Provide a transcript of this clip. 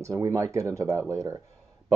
And we might get into that later. But